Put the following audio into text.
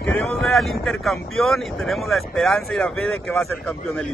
Queremos ver al Inter campeón y tenemos la esperanza y la fe de que va a ser campeón el Inter.